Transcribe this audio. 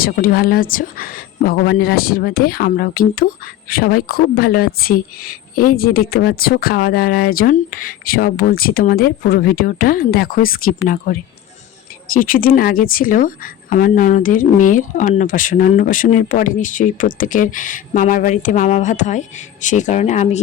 আশা করি ভালো আছো। ভগবানের আশীর্বাদে আমরাও কিন্তু সবাই খুব ভালো আছি। এই যে দেখতে পাচ্ছ খাওয়া দাওয়ার আয়োজন, সব বলছি তোমাদের, পুরো ভিডিওটা দেখো স্কিপ না করে। কিছুদিন আগে ছিল আমার ননদের মেয়ের অন্নপ্রাশন। অন্নপ্রাশনের পরে নিশ্চয়ই প্রত্যেকের মামার বাড়িতে মামা ভাত হয়, সেই কারণে আমি।